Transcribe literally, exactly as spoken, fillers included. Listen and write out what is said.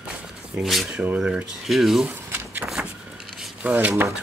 English over there too, but I'm not